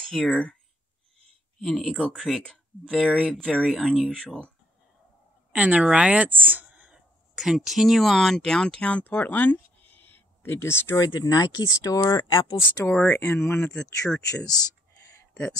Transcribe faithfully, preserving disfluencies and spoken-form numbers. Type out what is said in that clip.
Here in Eagle Creek. Very, very unusual. And the riots continue on downtown Portland. They destroyed the Nike store, Apple store, and one of the churches that